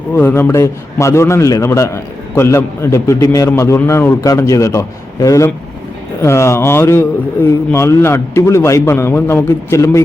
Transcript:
നമ്മുടെ മധുവണ്ണനല്ലേ, നമ്മുടെ കൊല്ലം deputy mayor മധുവണ്ണനാണ് ഉദ്ഘാടനം ചെയ്തത് കേട്ടോ. ഏതായാലും ആ ഒരു നല്ല അടിപൊളി വൈബാണ്. നമുക്ക് ചെല്ലുമ്പോൾ ഈ